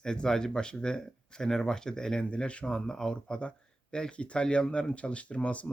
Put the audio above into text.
Eczacıbaşı ve Fenerbahçe'de elendiler. Şu anda Avrupa'da. Belki İtalyanların çalıştırması mı?